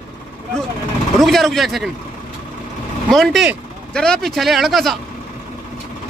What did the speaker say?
रुक जा, रुक जा एक सेकंड। मोंटी जरा पीछे ले हल्का सा।